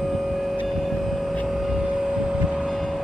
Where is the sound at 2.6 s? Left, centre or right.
Centre.